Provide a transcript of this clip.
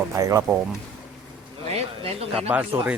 ไทยครับผม กลับบ้านสุรินทร์